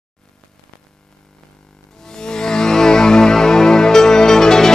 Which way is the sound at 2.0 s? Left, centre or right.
Centre.